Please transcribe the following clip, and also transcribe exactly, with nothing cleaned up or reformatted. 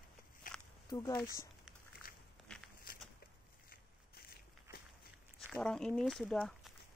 Tuh guys. Sekarang ini sudah.